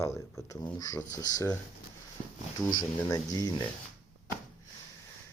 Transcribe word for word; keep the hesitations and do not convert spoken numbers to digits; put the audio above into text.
Тому що це все дуже ненадійне.